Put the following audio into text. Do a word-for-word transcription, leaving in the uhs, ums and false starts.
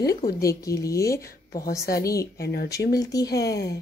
कूदने के लिए बहुत सारी एनर्जी मिलती है।